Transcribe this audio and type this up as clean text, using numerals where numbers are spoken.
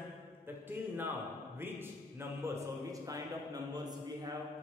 That till now which numbers or which kind of numbers we have